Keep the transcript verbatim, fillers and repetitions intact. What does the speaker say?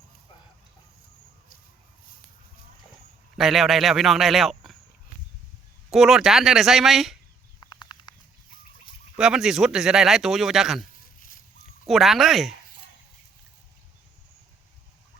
ได้แล้วได้แล้วพี่น้องได้แล้ว กู้รถจานจังได้ใส่ไหม เพื่อมันสิสุดสิได้หลายตัวอยู่จักกัน กู้ด่างเลย